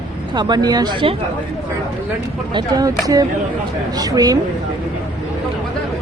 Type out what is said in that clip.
খাবার নিয়ে আসছে। এটা হচ্ছে শ্রিম্প।